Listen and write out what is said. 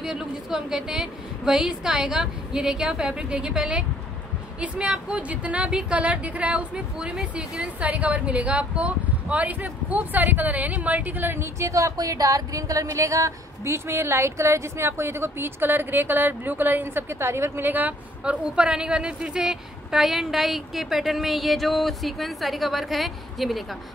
Look जिसको हम कहते हैं वही इसका आएगा। ये देखिए आप फैब्रिक देखिए पहले, इसमें आपको जितना भी कलर दिख रहा है उसमें पूरे में सीक्वेंस साड़ी का वर्क मिलेगा आपको। और इसमें खूब सारे कलर है, यानी मल्टी कलर। नीचे तो आपको ये dark green colour मिलेगा, बीच में ये लाइट कलर जिसमें आपको ये देखो peach colour, grey colour, blue colour, इन सब के तारी वर्क मिलेगा। और ऊपर आने के बाद में फिर से tie and die के पैटर्न में ये जो सीक्वेंस साड़ी का वर्क है ये मिलेगा।